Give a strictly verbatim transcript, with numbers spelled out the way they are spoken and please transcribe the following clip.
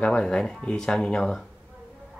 Các bạn thấy này, y chang như nhau thôi.